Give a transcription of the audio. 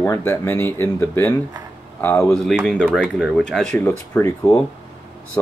Weren't that many in the bin. I was leaving the regular, which actually looks pretty cool. So.